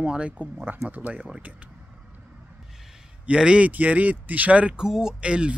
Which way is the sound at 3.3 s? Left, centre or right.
Right.